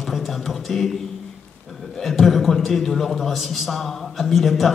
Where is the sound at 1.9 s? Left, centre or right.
Centre.